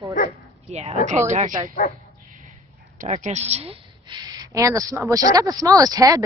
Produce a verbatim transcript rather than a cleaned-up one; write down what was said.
Coat is. Her Yeah, okay, dark. coat is the darkest. Darkest. And the small, well, she's got the smallest head.